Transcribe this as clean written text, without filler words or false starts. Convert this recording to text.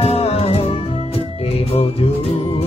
Di mo.